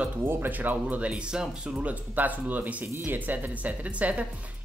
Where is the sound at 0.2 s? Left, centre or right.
Right; by 1.8 s centre.